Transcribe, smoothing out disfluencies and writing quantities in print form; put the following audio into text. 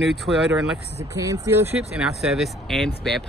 New Toyota and Lexus of Cairns dealerships and our service and spare